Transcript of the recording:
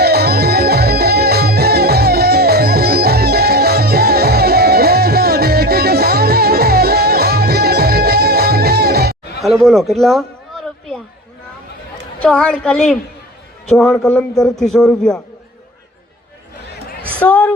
હાલો, બોલો, કેટલા? 100 રૂપિયા. ચૌહાણ કલીમ. ચૌહાણ કલમ તરફથી 100 રૂપિયા. 100.